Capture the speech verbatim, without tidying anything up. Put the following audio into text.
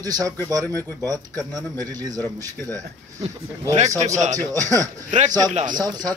साहब के बारे में कोई बात करना ना मेरे लिए ज़रा मुश्किल है। वो सब साथियों सब सब।